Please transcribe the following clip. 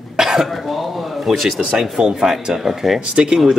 Which is the same form factor. Okay. Sticking with